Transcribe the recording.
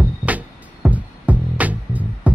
(no speech)